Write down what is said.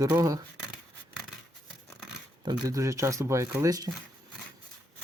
Дорогах, там, де дуже часто буває колище.